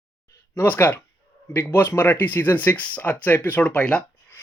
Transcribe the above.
नमस्कार. Big boss Marathi season 6 आजचा episode पाहिला.